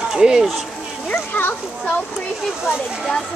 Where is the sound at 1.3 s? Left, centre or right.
Left.